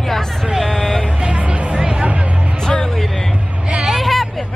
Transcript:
Yesterday. Cheerleading. It happened.